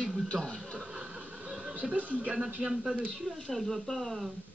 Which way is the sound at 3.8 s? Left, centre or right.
Centre.